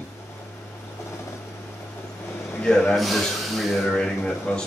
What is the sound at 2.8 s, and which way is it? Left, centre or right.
Speech, centre.